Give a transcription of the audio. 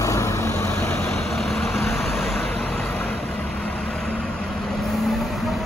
(no speech)